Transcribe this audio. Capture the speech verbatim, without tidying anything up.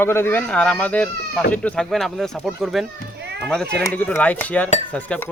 করে দিবেন আর আমাদের পাশে একটু থাকবেন, আপনাদের সাপোর্ট করবেন। আমাদের চ্যানেলটিকে একটু like, share, subscribe.